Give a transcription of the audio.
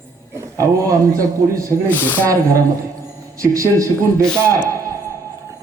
अहो, आमचा कोणी सगळे बेकार घरामध्ये, शिक्षण शिकून बेकार.